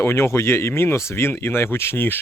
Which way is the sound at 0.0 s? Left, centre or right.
Left.